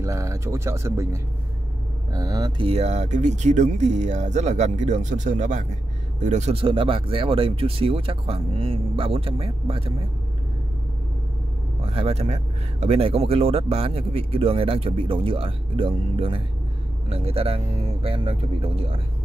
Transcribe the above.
Là chỗ chợ Sơn Bình này. Đó, thì cái vị trí đứng thì rất là gần cái đường Xuân Sơn Đá Bạc này. Từ đường Xuân Sơn Đá Bạc rẽ vào đây một chút xíu, chắc khoảng 300-400 m, 300 m, khoảng 200-300 m. Ở bên này có một cái lô đất bán nha quý vị. Cái đường này đang chuẩn bị đổ nhựa này. Cái đường này là người ta đang ven đang chuẩn bị đổ nhựa này.